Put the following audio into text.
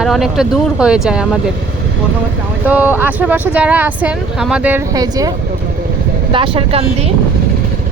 আর অনেকটা দূর হয়ে যায় আমাদের। তো আশেপাশে যারা আছেন, আমাদের এই যে দাশেরকান্দি।